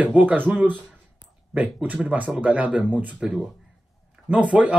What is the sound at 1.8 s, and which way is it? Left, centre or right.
Speech, centre.